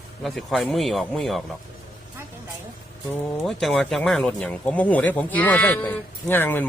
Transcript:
เราสิคอยมุ้ยออกมุ้ยออกดอก มาจังได โอ้ยจังหวะจังมารถหยังผมโมโหได้ผมขี่มอเตอร์ไซค์ไปย่างแมัน